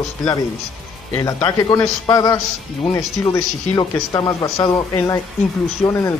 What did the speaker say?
Claves, el ataque con espadas y un estilo de sigilo que está más basado en la inclusión en el